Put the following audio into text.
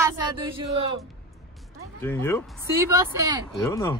Casa do João. Quem, eu? Sim, você. Eu não.